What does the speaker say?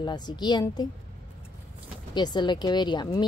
La siguiente, que esta es la Echeveria.